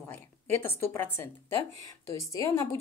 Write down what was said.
Это 100%, да? То есть и она будет.